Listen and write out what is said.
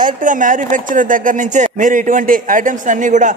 Direct గా manufacturer దగ్గర నుంచే మీరు ఇటువంటి ఐటమ్స్ అన్ని కూడా.